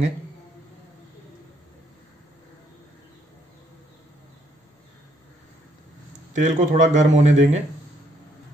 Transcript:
तेल को थोड़ा गर्म होने देंगे।